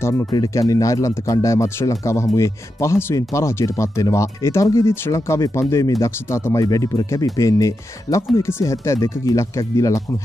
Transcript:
තරුණ ක්‍රීඩකයන් ඉන්න අයර්ලන්ත කණ්ඩායමත් ශ්‍රී ලංකාව හමුවේ පහසුවෙන් පරාජයට පත් වෙනවා. ඒ තරගයේදීත් ශ්‍රී ලංකාවේ පන්දුවීමේ දක්ෂතා තමයි වැඩිපුර කැපී පෙනෙන්නේ. ලකුණු 172ක ඉලක්කයක් දීලා ලකුණු